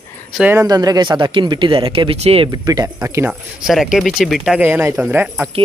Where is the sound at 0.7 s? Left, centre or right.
Right.